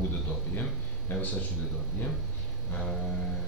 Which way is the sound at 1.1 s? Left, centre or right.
Left.